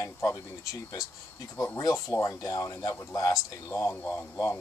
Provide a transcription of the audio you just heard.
probably being the cheapest, you could put real flooring down and that would last a long, long, long,